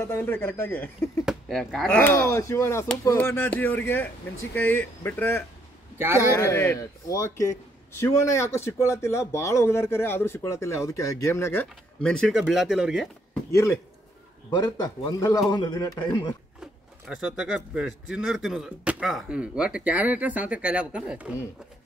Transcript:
ಕರೆಕ್ಟಾಗಿ. ಶಿವಣ್ಣ ಸೂಪರ್. ಶಿವಣ್ಣಜಿ ಅವ್ರಿಗೆ ಮೆಣಸಿನ್ಕಾಯಿ ಬಿಟ್ರೆ ಕ್ಯಾರೆಟ್. ಓಕೆ, ಶಿವಣ್ಣ ಯಾಕೋ ಸಿಕ್ಕೊಳ್ಳತ್ತಿಲ್ಲ, ಭಾಳ ಹೋಗದಾರ ಕರೆ, ಆದ್ರೂ ಸಿಕ್ಕೊಳ್ಳತ್ತಿಲ್ಲ. ಯಾವುದಕ್ಕೆ ಗೇಮ್ನಾಗ ಮೆಣಸಿನ್ಕಾಯಿ ಬೀಳತ್ತಿಲ್ಲ ಅವ್ರಿಗೆ. ಇರ್ಲಿ, ಬರುತ್ತಾ ಒಂದಲ್ಲ ಒಂದು ದಿನ ಟೈಮ್. ಅಷ್ಟೊತ್ತಕ ತಿನ್ನೋರು ತಿನ್ನೋದು. ಒಟ್ಟು ಕ್ಯಾರೆಟ್ ಸಂತೆ ಕಲಿ ಆಗ್ಬೇಕಂದ್ರೆ.